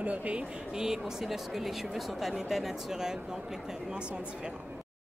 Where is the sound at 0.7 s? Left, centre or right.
Centre.